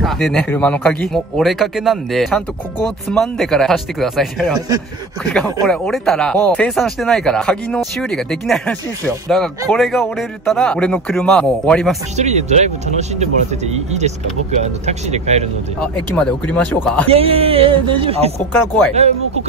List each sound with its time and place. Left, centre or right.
0.0 s speech: centre
4.6 s speech: centre
5.3 s speech: centre
12.2 s speech: right
15.8 s speech: centre
17.1 s speech: right